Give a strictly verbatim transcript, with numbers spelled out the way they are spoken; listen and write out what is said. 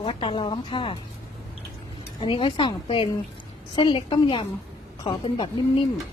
วัดตาล้อมค่ะ อันนี้อ้อยสั่งเป็นเส้นเล็กต้มยำ ขอเป็นแบบนิ่มๆ